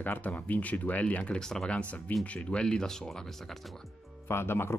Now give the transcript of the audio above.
Carta, ma vince i duelli, anche l'Extravaganza vince i duelli da sola questa carta qua. Fa da macro.